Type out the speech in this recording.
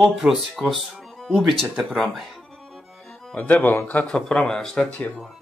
Opro si kosu, ubit će te promaja. Ma debolan, kakva promaja, šta ti je bolan?